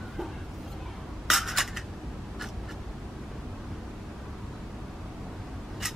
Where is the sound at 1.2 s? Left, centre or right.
Centre.